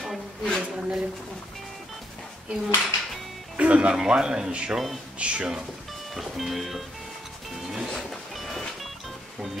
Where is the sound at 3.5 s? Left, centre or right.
Right.